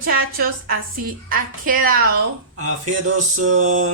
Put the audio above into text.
Muchachos, así ha quedado. Afiyet olsun.